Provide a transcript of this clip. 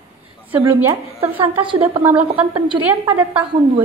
Sebelumnya, tersangka sudah pernah melakukan pencurian pada tahun